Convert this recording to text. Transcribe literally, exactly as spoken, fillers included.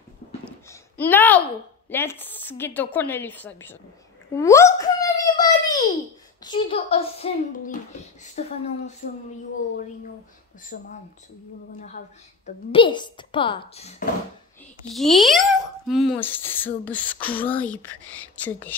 Now, let's get the Cornelius episode. Welcome everybody to the assembly. Stefano, you already know the so you're gonna have the best part. You must subscribe to this.